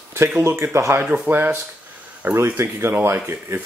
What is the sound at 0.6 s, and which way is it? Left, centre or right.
Speech, right.